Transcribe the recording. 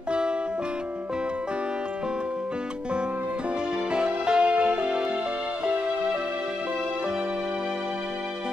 (no speech)